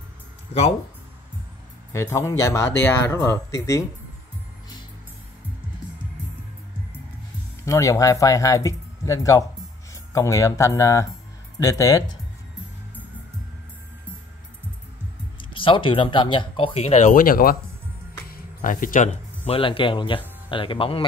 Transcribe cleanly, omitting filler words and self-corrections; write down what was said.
Gấu. Hệ thống giải mã DA rất là tiên tiến. Nó là dòng hi-fi 2 bit Let's go. Công nghệ âm thanh DTS. 6.500.000 nha, có khiển đầy đủ nha các bác. Đây, phía trên mới lan keng luôn nha. Đây là cái bóng.